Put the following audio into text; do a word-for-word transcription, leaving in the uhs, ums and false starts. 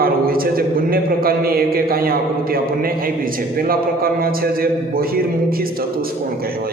હોય છે. જે બંને પ્રકારની એક એક અહીંયા આકૃતિ આપણને આપી છે. પહેલા પ્રકારના છે જે બહિર્મુખી ચતુષ્કોણ કહેવાય.